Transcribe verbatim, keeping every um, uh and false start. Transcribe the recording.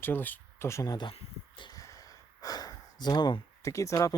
То, що треба. Загалом, такі царапини.